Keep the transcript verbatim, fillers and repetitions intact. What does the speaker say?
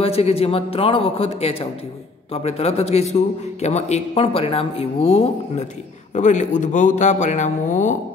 છે કે જેમાં ત્રણ વખત એચ આવતી હોય, તો આપણે તરત જ કહીશું કે આમાં એક પણ પરિણામ એવું નથી, બરાબર? એટલે ઉદ્ભવતા પરિણામો.